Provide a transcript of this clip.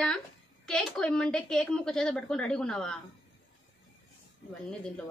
Cake కోయమంటే cake ముక్క చేత పట్టుకొని రెడీగా ఉన్నావా? ఇవన్నీ దీంట్లో.